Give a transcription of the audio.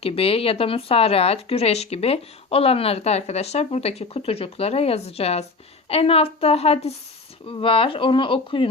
Gibi ya da müsaraat, güreş gibi olanları da arkadaşlar buradaki kutucuklara yazacağız. En altta hadis var. Onu okuyun.